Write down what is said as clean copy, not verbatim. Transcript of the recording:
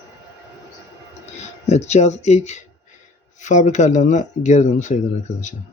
Evet, cihaz ilk fabrika ayarlarına geri döndü sayılır arkadaşlar.